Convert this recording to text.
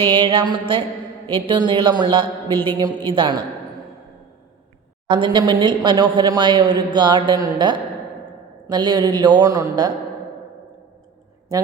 ഏഴാമത്തെ ഏറ്റവും നീളമുള്ള ബിൽഡിങ്ങും ഇതാണ്. അതിന്റെ മുന്നിൽ മനോഹരമായ ഒരു ഗാർഡൻ ഉണ്ട്, നല്ലൊരു ലോണുണ്ട്.